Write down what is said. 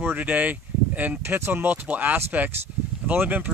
Tour today, and pits on multiple aspects have only been